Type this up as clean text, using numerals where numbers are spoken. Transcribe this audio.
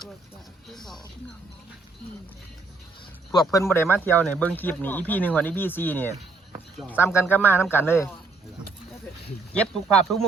พวกเพิ่นบ่ได้มาเที่ยวเนี่ยเบิ่งคลิปนี่ EP 1 ของ EP 4นี่ ซ้ำกันก็มาน้ำกันเลย เก็บทุกภาพทุกมุม